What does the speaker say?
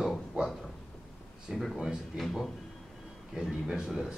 4. Siempre con ese tiempo, que es el inverso de la